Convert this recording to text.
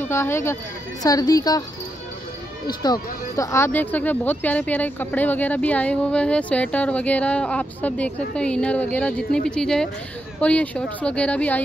चुका है सर्दी का स्टॉक। तो आप देख सकते हैं बहुत प्यारे प्यारे कपड़े वगैरह भी आए हुए हैं, स्वेटर वगैरह आप सब देख सकते हैं, इनर वगैरह जितनी भी चीज़ें हैं, और ये शर्ट्स वगैरह भी आई।